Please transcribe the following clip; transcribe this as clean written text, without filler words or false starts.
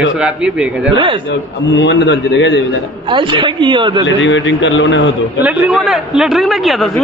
मुंह ने धोल देखे जे बेचारा। अच्छा की होता? लेटरिन वेटरिन कर लो ने हो तो। लेटरिन ने लेटरिन ना किया था।